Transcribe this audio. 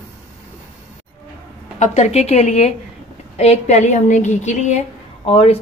अब तड़के के लिए एक प्याली हमने घी की ली है और इस।